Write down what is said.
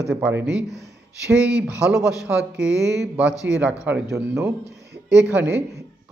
পারেনি, সেই ভালোবাসাকে বাঁচিয়ে রাখার জন্য এখানে।